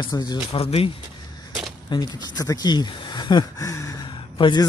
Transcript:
Эти же форды, они какие-то такие по.